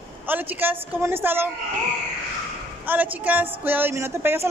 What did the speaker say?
Hola chicas, ¿cómo han estado? Hola chicas, cuidado y no te pegas a